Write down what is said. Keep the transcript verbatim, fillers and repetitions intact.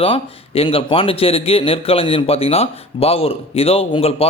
எங்கள் பாண்டிச்சேரிக்கு நெற்களஞ்சியம் பார்த்தீங்கன்னா பாகூர். இதோ உங்கள்.